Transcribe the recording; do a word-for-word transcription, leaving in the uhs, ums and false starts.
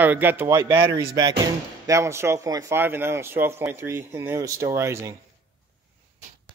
All right, we got the white batteries back in. That one's twelve point five and that one's twelve point three, and it was still rising.